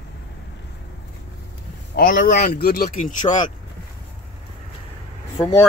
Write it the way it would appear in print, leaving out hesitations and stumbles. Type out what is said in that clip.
All around good looking truck. For more